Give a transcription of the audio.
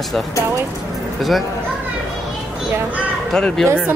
Stuff. That way. This way? Yeah. I thought it'd be over here.